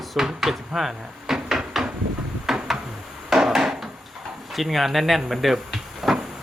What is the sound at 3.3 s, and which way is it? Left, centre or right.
Wood, centre.